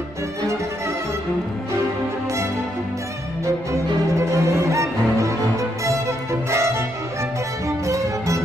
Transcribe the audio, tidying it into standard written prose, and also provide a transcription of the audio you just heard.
(no speech)